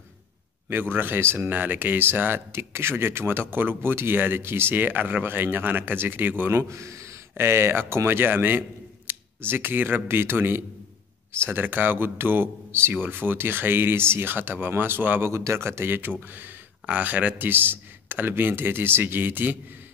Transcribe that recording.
Mee gurra keessan naa liqeessaa, xiqqisho jechuma tokko lubbuutii yaadachiisee arraba keenya kan akka zikrii goonu. Akkuma je'ame, zikriin Rabbii tuni sadarkaa guddoo sii ol fuutii, khayrii sii katabamaa, suwaaba guddaa harkatta jechuu. Akhirattis qalbiin teetis si jiiti.